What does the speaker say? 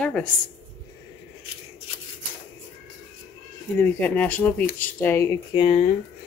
Service. And then we've got National Beach Day again.